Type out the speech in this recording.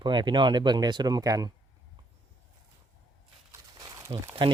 พ่อแม่พี่น้องได้เบิ่งได้ชมกัน นี่ทาง